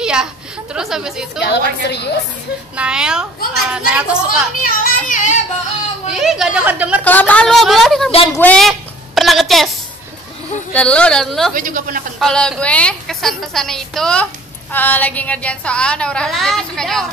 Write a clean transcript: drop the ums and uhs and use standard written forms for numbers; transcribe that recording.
Iya. Terus habis itu Serius. Nael tuh suka. Ih, gak denger-denger. Kelamaan lu kan. Dan gue pernah ngeces. Dan lu. Gue juga pernah kentut. Kalau gue kesan pesannya itu lagi ngerjain soal, Naura dia tuh suka.